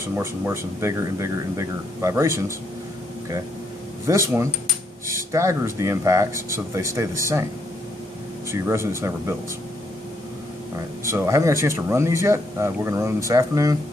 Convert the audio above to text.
And worse and worse and bigger and bigger and bigger vibrations. Okay. This one staggers the impacts so that they stay the same. So your resonance never builds. All right, so I haven't got a chance to run these yet. We're going to run them this afternoon.